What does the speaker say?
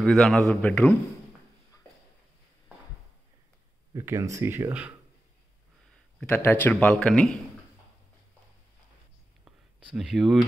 With another bedroom, you can see here, with attached balcony. It's a huge